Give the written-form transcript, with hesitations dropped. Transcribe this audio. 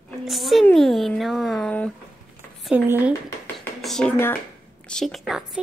Sydney, no. Sydney, she's not, she cannot say.